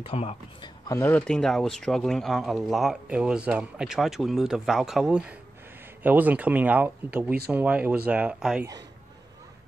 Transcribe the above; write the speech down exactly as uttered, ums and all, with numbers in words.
Come out. Another thing that I was struggling on a lot, it was um, I tried to remove the valve cover. It wasn't coming out. The reason why it was uh, I.